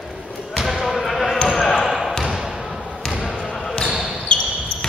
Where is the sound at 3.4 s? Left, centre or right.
Centre.